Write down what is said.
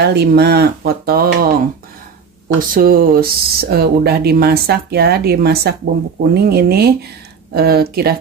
5 potong usus udah dimasak ya, dimasak bumbu kuning ini kira.